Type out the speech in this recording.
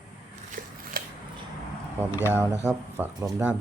ความยาวนะครับ ฝักรวมด้าม